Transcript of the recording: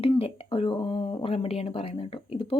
ഇതിന്റെ ഒരു റെമഡിയാണ് പറയുന്നത് കേട്ടോ. ഇതിപ്പോൾ.